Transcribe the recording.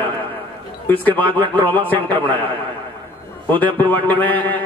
इसके बाद में ट्रॉमा सेंटर बनाया। उदयपुरवाटी में।